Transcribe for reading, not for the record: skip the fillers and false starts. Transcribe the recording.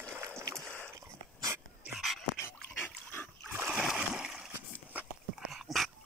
(no speech)